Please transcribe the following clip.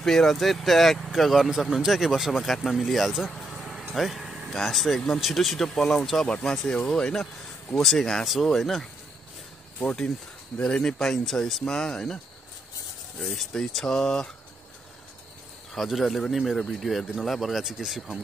पेर चाहिँ ट्याक्क गर्न सक्नुहुन्छ, केही वर्षमा काट्न मिलिहाल्छ है। घाँस चाहिँ एकदम छिटो छिटो पलाउँछ, भटमासे हो हैन, कोसे घाँस हो हैन, प्रोटिन धेरै नै पाइन्छ यसमा हैन। यस्तै छ। हजुरहरूले पनि मेरो भिडियो हेरिदिनु होला बरगाछी कृषि फार्म।